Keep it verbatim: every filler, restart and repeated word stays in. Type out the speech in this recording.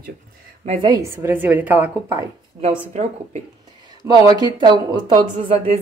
Mas é isso, Brasil, ele tá lá com o pai. Não se preocupem. Bom, aqui estão todos os adesivos.